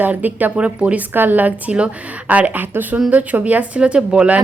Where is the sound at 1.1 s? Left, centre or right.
Right.